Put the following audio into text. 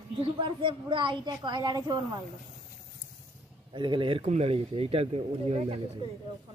দুবার সে পুরা এইটা কয়লারে ছোবল মারলো। এই দেখলে এরকম দাঁড়িয়ে গেছে, এইটা অরিজিনাল দাঁড়িয়ে।